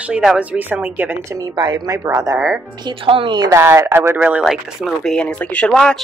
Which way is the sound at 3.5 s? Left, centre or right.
Right.